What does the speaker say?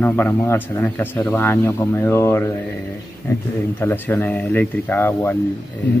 ¿No? Para mudarse tenés que hacer baño, comedor, instalaciones eléctricas, agua.